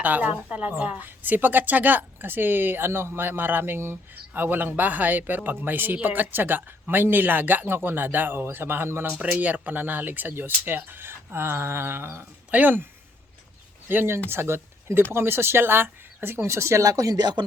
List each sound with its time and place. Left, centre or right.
0.0 s a woman's voice: right
4.1 s a man's voice: right
9.2 s speech: right
12.5 s speech: right
13.8 s speech: right